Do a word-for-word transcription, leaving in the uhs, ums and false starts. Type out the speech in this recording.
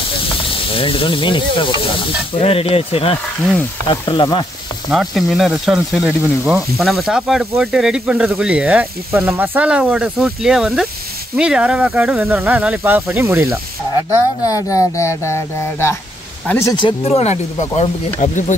ரெண்டு துண்டு மீன் எக்ஸ்ட்ரா கொடுக்கலாம். இப்போ ரெடி ஆயிடுச்சுண்ணா. ம் சாப்பிட்றலாமா? நாட்டு மீனை restaurant style ready பண்ணியிருக்கோம். இப்போ நம்ம சாப்பாடு போட்டு ரெடி பண்ணுறதுக்குள்ளேயே இப்போ அந்த மசாலாவோட சூட்லேயே வந்து மீதி அரைவாக்காடு வெந்துடும்னா, அதனால இப்போ ஆஃப் பண்ணி முடியலாம். அடாடாடாடாடாடா. மனுஷன் செத்துருவா நாட்டுக்குப்பா குழம்புக்கு. அப்படி.